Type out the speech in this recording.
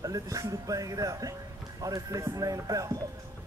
I let the shooter bang it out. All that flexing ain't about.